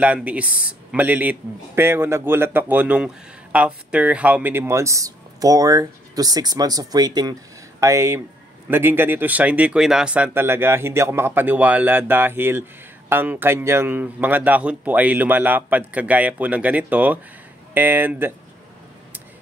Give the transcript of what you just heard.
Landy is maliliit. Pero nagulat ako nung after how many months, 4 to 6 months of waiting, ay naging ganito siya. Hindi ko inaasahan talaga, hindi ako makapaniwala dahil ang kanyang mga dahon po ay lumalapad kagaya po ng ganito. And